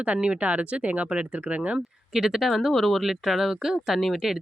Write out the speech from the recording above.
தண்ணி விட்டு அரைச்சி தேங்காய் பால் எடுத்துருக்குறேங்க. கிட்டத்தட்ட வந்து ஒரு 1 லிட்டர் அளவுக்கு தண்ணி விட்டு எடுத்து.